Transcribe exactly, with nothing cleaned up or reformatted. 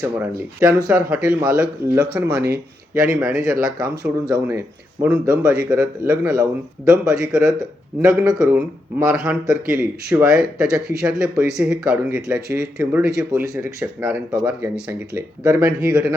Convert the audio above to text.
समोर आणली. त्यानुसार हॉटेल मालक लखन माने यांनी मॅनेजरला काम सोडून जाऊ नये म्हणून दमबाजी करत लग्न लावून दमबाजी करत नग्न करून मारहाण तर केली, शिवाय त्याच्या खिशातले पैसेही काढून घेतल्याचे टेंभुर्णीचे पोलीस निरीक्षक नारायण पवार यांनी सांगितले. दरम्यान ही घटना.